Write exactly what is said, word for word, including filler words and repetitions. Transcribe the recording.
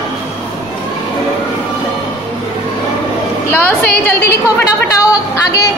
ल से जल्दी लिखो, फटाफट आओ आगे।